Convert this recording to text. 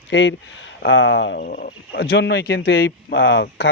এই জন্যই কিন্তু এই।